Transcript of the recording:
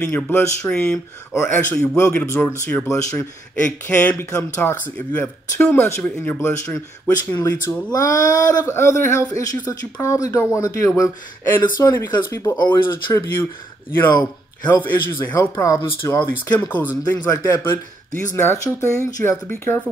In your bloodstream, or actually it will get absorbed into your bloodstream. It can become toxic if you have too much of it in your bloodstream, which can lead to a lot of other health issues that you probably don't want to deal with. And it's funny because people always attribute, you know, health issues and health problems to all these chemicals and things like that. But these natural things, you have to be careful.